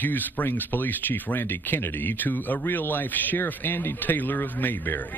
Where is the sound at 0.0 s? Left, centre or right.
Left.